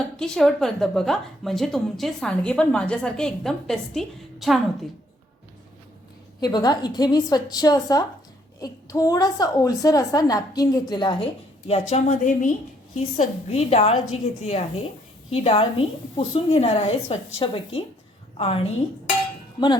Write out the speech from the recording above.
नक्की शेवटपर्यंत बघा, म्हणजे तुमचे सांडगे पण माझ्यासारखे एकदम टेस्टी छान होतील. हे बघा, इथे मी स्वच्छ असा एक थोडासा ओलसर असा नॅपकिन घेतलेला आहे. याच्यामध्ये मी ही सगळी डाळ जी घेतली आहे ही डाळ मी पुसून घेणार आहे स्वच्छपैकी आणि मग.